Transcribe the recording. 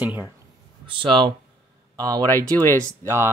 In here. So what I do is